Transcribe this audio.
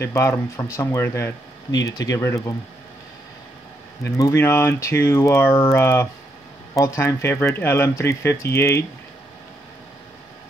They bought them from somewhere that needed to get rid of them. And then moving on to our all-time favorite LM358.